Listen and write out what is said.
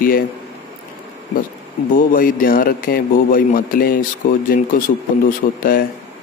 है। बस वो भाई ध्यान रखें, वो भाई मत लें इसको जिनको सुपन दोष होता है।